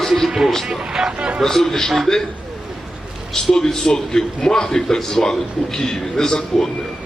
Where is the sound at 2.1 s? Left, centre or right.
Left.